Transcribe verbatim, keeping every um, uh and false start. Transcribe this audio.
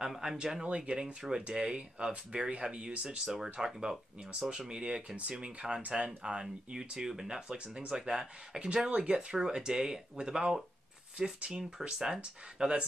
Um, I'm generally getting through a day of very heavy usage. So we're talking about, you know, social media, consuming content on YouTube and Netflix and things like that. I can generally get through a day with about fifteen percent. Now that's